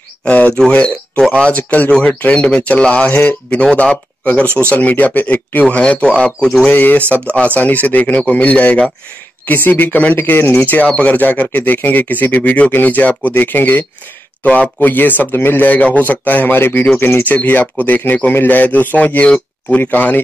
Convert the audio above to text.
जो है तो आजकल जो है ट्रेंड में चल रहा है विनोद। आप अगर सोशल मीडिया पे एक्टिव हैं तो आपको जो है ये शब्द आसानी से देखने को मिल जाएगा। किसी भी कमेंट के नीचे आप अगर जा करके देखेंगे, किसी भी वीडियो के नीचे आपको देखेंगे तो आपको ये शब्द मिल जाएगा। हो सकता है हमारे वीडियो के नीचे भी आपको देखने को मिल जाए। दोस्तों ये पूरी कहानी।